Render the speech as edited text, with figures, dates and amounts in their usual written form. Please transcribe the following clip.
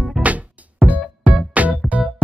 (no speech)